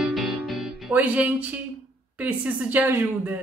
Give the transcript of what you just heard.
Oi, gente, preciso de ajuda.